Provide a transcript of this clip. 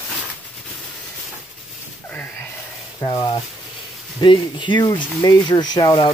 Now, big, huge, major shout out